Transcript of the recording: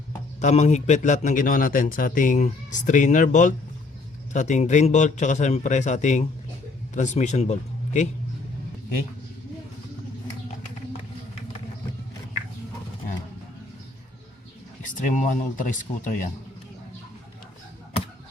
Tamang higpit lahat ng ginawa natin sa ating strainer bolt, sa ating drain bolt, tsaka siyempre sa ating transmission bolt. Okay? Okay. Yan. Extreme 1 Ultra Scooter yan.